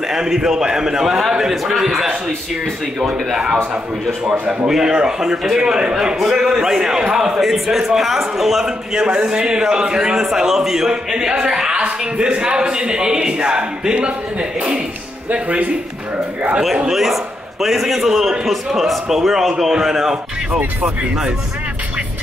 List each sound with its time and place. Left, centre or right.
0.1 s a man's voice: centre
1.0 s a man's voice: centre; by 15.7 s right
16.7 s a man's voice: centre